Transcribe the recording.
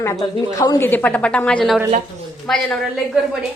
आता मी खाऊन घेते पटापटा. माझ्या नवऱ्याला लय गडबड आहे.